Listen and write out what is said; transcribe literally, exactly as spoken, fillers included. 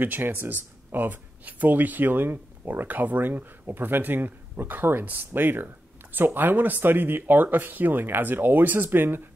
Good chances of fully healing or recovering or preventing recurrence later. So I want to study the art of healing as it always has been.